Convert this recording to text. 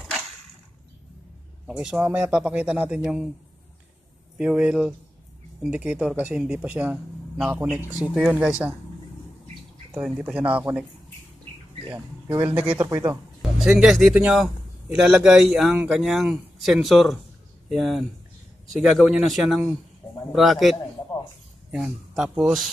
Okay, so mamaya papakita natin yung fuel indicator kasi hindi pa siya nakakonect. So ito yun guys ha. Ito, hindi pa siya nakakonect. Ayan. Fuel indicator po ito. So yun guys, dito nyo ilalagay ang kanyang sensor. Ayan. So gagawin nyo na siya ng bracket. Ayan. Tapos